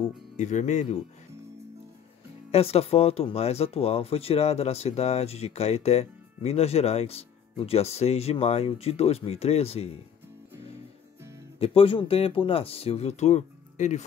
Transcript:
E vermelho. Esta foto mais atual foi tirada na cidade de Caeté, Minas Gerais, no dia 6 de maio de 2013. Depois de um tempo na Silvio Tour, ele